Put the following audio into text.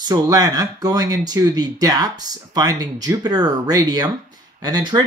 Solana, going into the dApps, finding Jupiter or Raydium, and then trading.